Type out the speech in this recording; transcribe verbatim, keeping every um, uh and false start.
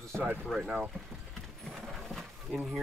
Aside for right now. In here.